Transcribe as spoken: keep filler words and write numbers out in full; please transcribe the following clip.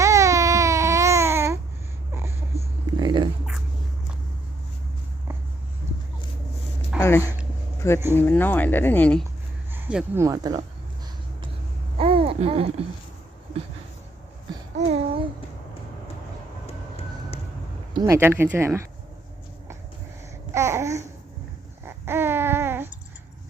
เลยเลย อะไรเพิดนี่มันน้อยแล้วนี่นี่ อยากหัวตลอด อืมอืมอืม แม่จันแขนเฉยไหม